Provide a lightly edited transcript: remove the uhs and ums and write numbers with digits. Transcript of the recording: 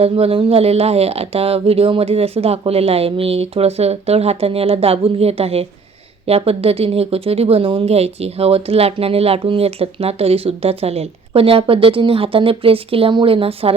बनवून झालेलं आहे. आता व्हिडिओमध्ये जसं दाखवलेलं आहे, मी थोडंसं तळ हाताने याला दाबून घेत आहे. या पद्धतीने हे कचोरी बनवून घ्यायची. हवं तर लाटण्याने लाटून घेतलं ना तरीसुद्धा चालेल, पण या पद्धतीने हाताने प्रेस केल्यामुळे ना सारं.